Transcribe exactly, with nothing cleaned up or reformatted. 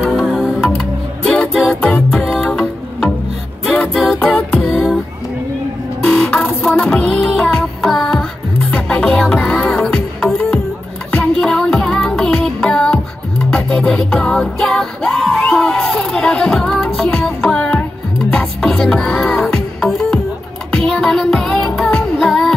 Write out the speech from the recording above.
Do do do do do do do do. I just wanna be a flower. 새빨개요 난 향기로운 향기로 빨대들이 꼬여. 혹시 그래도 don't you worry. 다시 피잖아. 피어나는 내 컬러.